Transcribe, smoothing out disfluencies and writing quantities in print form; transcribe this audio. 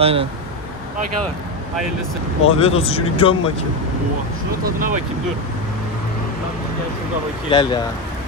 Aynen. Bakalım. Hayırlısı. Afiyet olsun, şimdi göm bakayım. Oo, şunun tadına bakayım dur. Gel şurada bakayım. Gel ya.